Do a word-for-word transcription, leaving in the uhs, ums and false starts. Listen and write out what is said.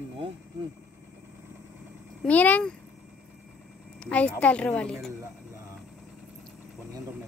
No. Miren. Ahí está el robalito. La, la, poniéndome.